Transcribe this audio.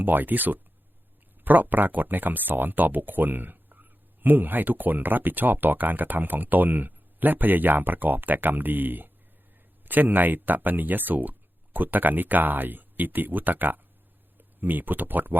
บ่อยที่สุด เพราะปรากฏในคำสอนต่อบุคคล มุ่งให้ทุกคนรับผิดชอบต่อการกระทำของตน และพยายามประกอบแต่กรรมดี เช่นในตปนิยสูตร ขุตตกนิกาย อิติวุตกะ มีพุทธพจน์